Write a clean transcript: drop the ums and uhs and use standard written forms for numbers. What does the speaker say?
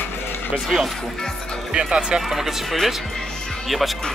Bez wyjątku. W orientacjach, to mogę coś powiedzieć? Jebać kur...